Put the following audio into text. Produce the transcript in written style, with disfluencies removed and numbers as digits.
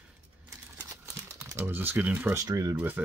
I was just getting frustrated with it.